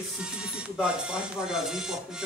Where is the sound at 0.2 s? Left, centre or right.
Centre.